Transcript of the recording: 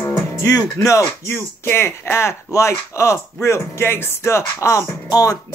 You know you can't act like a real gangster. I'm on.